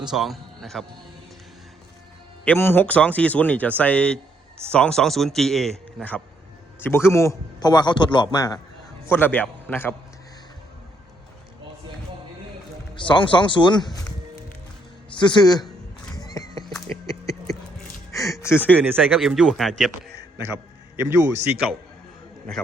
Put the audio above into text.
2นะครับ M6240 นี่จะใส่ 220 GA นะครับสิบคือหมูเพราะว่าเขาทดสอบมาคนละแบบนะครับ 220 ซื่อๆ ซื่อๆนี่ใส่กับ MU 57นะครับ MU 49นะครับ